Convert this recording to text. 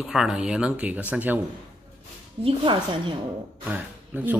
块呢也能给个3500。一块3500。哎，那总。